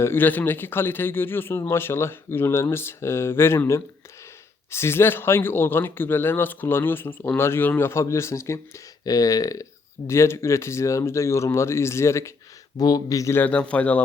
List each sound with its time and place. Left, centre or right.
0.0 s speech: left
9.0 s speech: left
10.1 s speech: left
12.7 s speech: left
13.3 s speech: centre